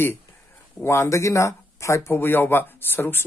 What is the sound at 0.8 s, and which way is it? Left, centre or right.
Speech, left.